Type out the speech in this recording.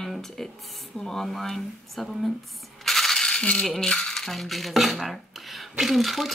It's little online supplements. You can get any vitamin D, doesn't really matter. But the important